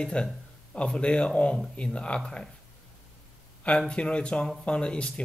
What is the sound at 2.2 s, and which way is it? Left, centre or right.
Speech, centre.